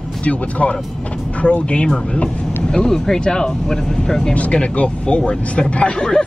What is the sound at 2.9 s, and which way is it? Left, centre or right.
Speech, centre.